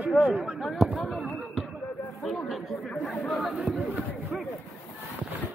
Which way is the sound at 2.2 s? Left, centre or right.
Centre.